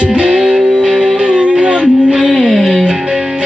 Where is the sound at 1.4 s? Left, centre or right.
Right.